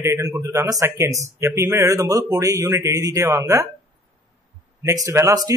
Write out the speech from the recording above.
8 கொடுத்துருக்காங்க செகண்ட்ஸ். எப்பயுமே எழுதும்போது கூடிய யூனிட் எழுதிட்டே வாங்க. Next velocity.